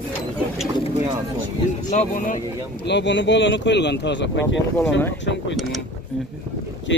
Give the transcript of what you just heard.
Laboni baloni qo'yilgan toza paket. Laboni baloni. Akşam qo'ydim.